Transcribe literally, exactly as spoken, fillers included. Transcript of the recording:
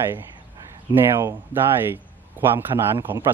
แนวได้ความขนานของปรา